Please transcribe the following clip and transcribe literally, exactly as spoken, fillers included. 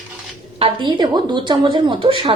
আর দিয়ে দেবো দু চামচের মতো।